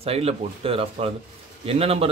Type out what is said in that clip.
சைடில் போட்டு ரஃப் கலந்து என்ன நம்பர்.